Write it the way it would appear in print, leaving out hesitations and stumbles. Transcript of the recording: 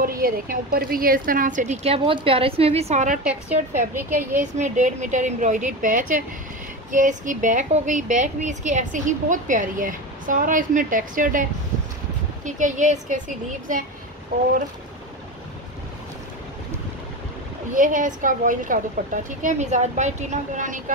और ये देखें ऊपर भी ये इस तरह से, ठीक है, बहुत प्यारा। इसमें भी सारा टेक्सचर्ड फैब्रिक है। ये इसमें 1.5 metre embroidered patch है। ये इसकी बैक हो गई, बैक भी इसकी ऐसे ही बहुत प्यारी है, सारा इसमें टेक्सचर्ड है, ठीक है। ये इसके स्लीव्स हैं और ये है इसका वॉइल का दुपट्टा, ठीक है, मिजाज बाय टीना दुरानी का।